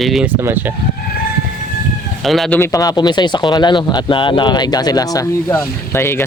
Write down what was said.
Lilinis naman siya. Ang nadumi pa nga po minsan yung sa koral ano, at nakakahiga sila sa Higaan. Nahiga.